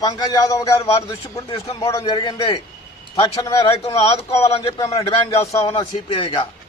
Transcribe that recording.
పంకజ్ యాదవ్ గారు వారి దృష్టి కూడా తీసుకుని పోవడం జరిగింది. తక్షణమే రైతులను ఆదుకోవాలని చెప్పి మనం డిమాండ్ చేస్తా ఉన్నాం సిపిఐగా.